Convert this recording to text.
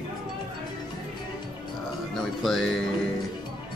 Now we play.